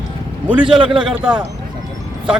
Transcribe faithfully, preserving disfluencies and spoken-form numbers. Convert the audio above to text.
मुलीच्या लग्नाकरता.